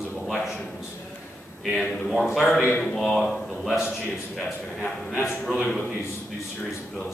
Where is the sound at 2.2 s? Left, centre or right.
Centre.